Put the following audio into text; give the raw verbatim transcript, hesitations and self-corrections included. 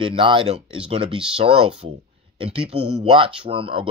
Denied him is gonna be sorrowful, and people who watch for him are